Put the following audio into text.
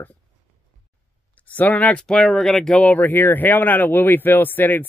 So the next player we're going to go over here, hailing out of Louisville, standing